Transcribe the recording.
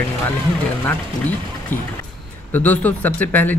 करने वाले हैं जगन्नाथपुरी की। तो दोस्तों सबसे पहले